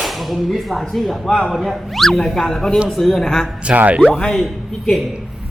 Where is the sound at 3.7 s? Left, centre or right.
Right.